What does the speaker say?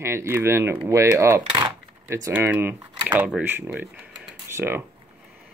Can't even weigh up its own calibration weight. So.